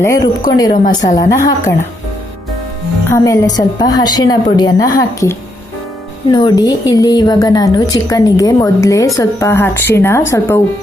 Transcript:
ರುಬ್ಕೊಂಡಿರೋ ಮಸಾಲಾನ ಹಾಕೋಣ. ಆಮೇಲೆ ಸ್ವಲ್ಪ ಅರಿಶಿಣ ಪುಡಿಯನ್ನು ಹಾಕಿ. ನೋಡಿ, ಇಲ್ಲಿ ಇವಾಗ ನಾನು ಚಿಕನ್ನಿಗೆ ಮೊದಲೇ ಸ್ವಲ್ಪ ಅರಿಶಿಣ, ಸ್ವಲ್ಪ ಉಪ್ಪು.